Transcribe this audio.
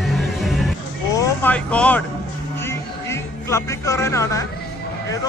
Oh my God, ഈ ക്ലബിൽ കയറാനാണ് ഏതോ.